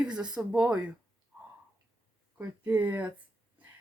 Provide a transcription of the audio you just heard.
За собою. Капець.